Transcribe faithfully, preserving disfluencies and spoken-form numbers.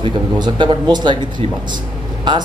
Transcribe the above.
भी कभी हो सकता है, but most likely three months.